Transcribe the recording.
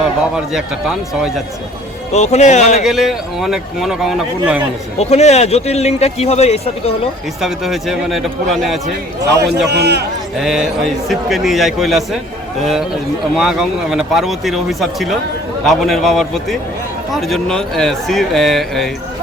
বাবার যে একটা টান, সবাই যাচ্ছে। তো ওখানে ওখানে গেলে অনেক মনোকামনা পূর্ণ হয় মানুষের। ওখানে জ্যোতির্লিঙ্গটা কিভাবে স্থাপিত হলো? স্থাপিত হয়েছে মানে এটা পুরাণে আছে, রাবণ যখন ওই শিবকে নিয়ে যায় কৈলাসে, তো মা গঙ্গা মানে পার্বতীর অভিশাপ ছিল রাবণের বাবার প্রতি, তার জন্য শিব।